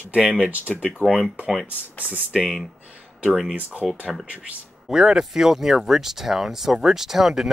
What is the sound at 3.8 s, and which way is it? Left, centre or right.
Speech, centre.